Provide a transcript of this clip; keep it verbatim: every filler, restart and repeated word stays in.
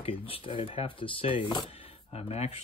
I'd have to say I'm actually